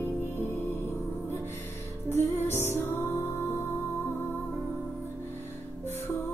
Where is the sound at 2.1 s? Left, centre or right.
Left.